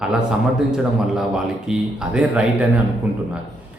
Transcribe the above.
అలా సమర్థించడం వల్ల వాళ్ళకి అదే రైట్ అని అనుకుంటున్నారు.